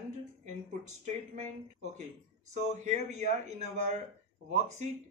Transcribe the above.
Input statement. Okay, so here we are in our worksheet.